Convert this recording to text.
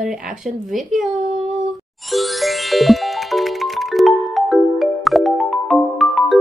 Reaction video.